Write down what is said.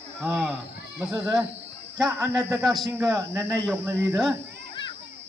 Müsühde, kheak anü dükak shingkü nünü yoknü wide.